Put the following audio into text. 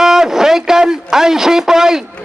Second 80 point.